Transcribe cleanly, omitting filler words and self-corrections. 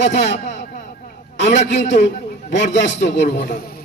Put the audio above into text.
কথা আমরা কিন্তু বরদাস্ত করব না।